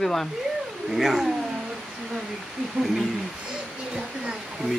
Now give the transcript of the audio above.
Everyone. Hemia. Hemi